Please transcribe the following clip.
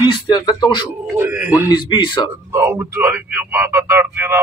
20 दे तो 19-20।